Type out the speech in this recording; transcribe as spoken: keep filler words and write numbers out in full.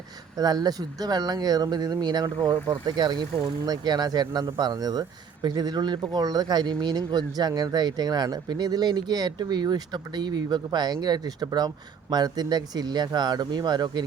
നല്ല ശുദ്ധ വെള്ളം കയറുമ്പോൾ ഇതിൽ നിന്ന് മീൻ അങ്ങോട്ട് പുറത്തേക്ക് ഇറങ്ങി പോകുന്നൊക്കെയാണ് ആ ചേട്ടൻ അന്ന് പറഞ്ഞത്. പക്ഷേ ഇതിനുള്ളിൽ ഇപ്പോൾ ഉള്ളത് കരിമീനും കൊഞ്ചും അങ്ങനത്തെ ഐറ്റങ്ങളാണ്. പിന്നെ ഇതിലെനിക്ക് ഏറ്റവും വ്യൂ ഇഷ്ടപ്പെട്ട ഈ വ്യൂ ഒക്കെ ഭയങ്കരമായിട്ട് ഇഷ്ടപ്പെടാം. മരത്തിന്റെ ചില്ല കാടും ഈ മരമൊക്കെ.